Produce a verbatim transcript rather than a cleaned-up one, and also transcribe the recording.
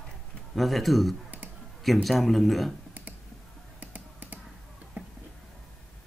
Chúng ta sẽ thử kiểm tra một lần nữa.